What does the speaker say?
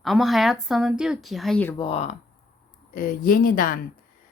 Ama hayat sana diyor ki hayır boğa, yeniden.